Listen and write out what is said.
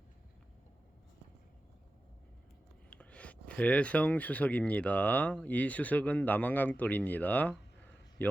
대성수석입니다. 이 수석은 남한강돌입니다.